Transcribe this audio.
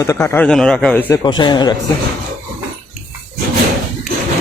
হয়তো কাটার জন্য রাখা হয়েছে, কষাই এনে রাখছে।